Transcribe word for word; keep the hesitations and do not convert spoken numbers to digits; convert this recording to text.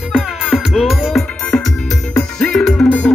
Oh, cima do